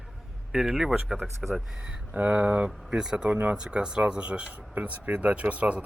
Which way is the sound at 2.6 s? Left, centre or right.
Centre.